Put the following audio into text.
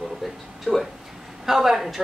Little bit to it. How about in terms